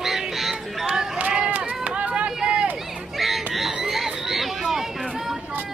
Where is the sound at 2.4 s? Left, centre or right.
Right.